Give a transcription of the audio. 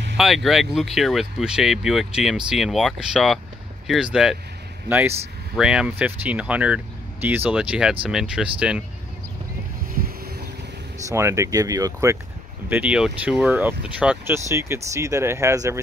Hi, Greg, Luke here with Boucher Buick GMC in Waukesha. Here's that nice Ram 1500 diesel that you had some interest in. Just wanted to give you a quick video tour of the truck just so you could see that it has everything.